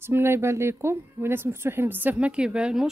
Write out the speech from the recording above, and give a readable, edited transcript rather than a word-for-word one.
نتمنى يبان لكم، ولات مفتوحين بزاف ما كيبانوش.